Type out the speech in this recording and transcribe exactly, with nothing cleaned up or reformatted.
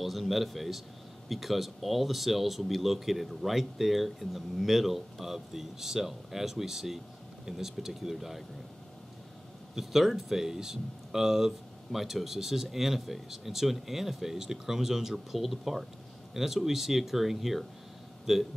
In metaphase, because all the cells will be located right there in the middle of the cell, as we see in this particular diagram. The third phase of mitosis is anaphase. And so in anaphase, the chromosomes are pulled apart. And that's what we see occurring here. The,